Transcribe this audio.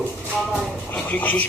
봐봐요. 아, 그래.